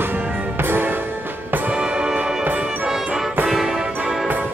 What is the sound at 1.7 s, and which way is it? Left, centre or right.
Music, centre.